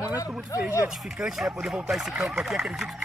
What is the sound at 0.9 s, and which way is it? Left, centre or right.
Speech, centre.